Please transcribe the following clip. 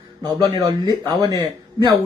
ဘျီန့ၣ်ဒီး အဝဲန့ၣ် မၠၣ်ဝ